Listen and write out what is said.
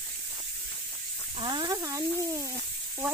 Ah, honey.